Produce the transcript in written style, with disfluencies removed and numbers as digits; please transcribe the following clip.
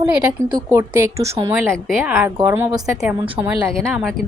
এটা কিন্তু করতে একটু সময় লাগবে, আর গরম অবস্থায় তেমন সময় লাগে না। আমার কিন্তু।